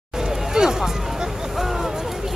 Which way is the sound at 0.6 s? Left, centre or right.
Centre.